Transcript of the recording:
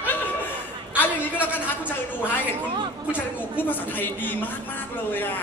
เอาอย่างนี้ก็แล้วกันฮะคุณชาอึนอูฮะเห็นคุณชาอึนอูพูดภาษาไทยดีมากๆเลยอ่ะ